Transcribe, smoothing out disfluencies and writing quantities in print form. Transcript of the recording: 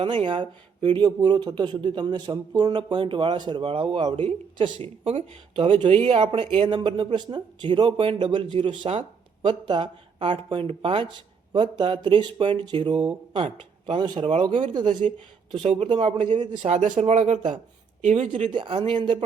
નહીં, આ વિડીયો પૂરો થતો સુધી તમને સંપૂર્ણ પોઈન્ટવાળા સરવાળાઓ આવડી જશે. ઓકે, તો હવે જોઈએ આપણે એ નંબરનો પ્રશ્ન. 0.007 વત્તા 8.5 વત્તા 30.08. તો આનો સરવાળો કેવી રીતે થશે? તો સૌપ્રથમ આપણે જેવી રીતે સાદા સરવાળા કરતા એવી જ રીતે આની અંદર પણ.